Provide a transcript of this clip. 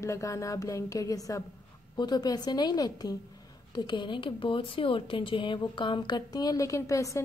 लगाना, ब्लैंकेट, ये सब, वो तो पैसे नहीं लेती। तो कह रहे हैं कि बहुत सी औरतें जो हैं वो काम करती हैं लेकिन पैसे।